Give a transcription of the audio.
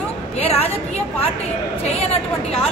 ఏ రాజకీయ పార్టీ చేయనటువంటి.